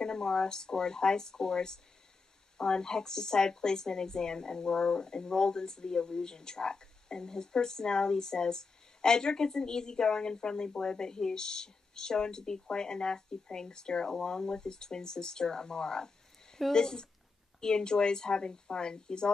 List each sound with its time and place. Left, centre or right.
0.0 s a woman's voice: left